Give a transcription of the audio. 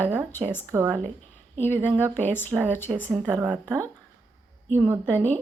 చేసుకోవాలి. ఈ విధంగా పేస్ట్ లాగా చేసిన తర్వాత ఈ ముద్దని.